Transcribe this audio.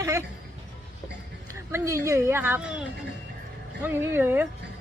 มันหยีๆอะครับ มันหยีๆ